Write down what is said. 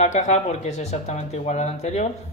La caja porque es exactamente igual a la anterior.